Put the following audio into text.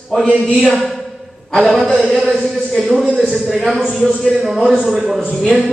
Hoy en día, a la banda de guerra decirles que el lunes les entregamos, si Dios quiere, en honores su reconocimiento.